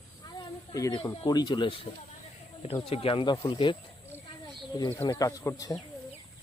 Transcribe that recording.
এই যে দেখুন কড়ি চলে এসছে। এটা হচ্ছে গেন্দা ফুল ক্ষেত, এই যে এখানে কাজ করছে।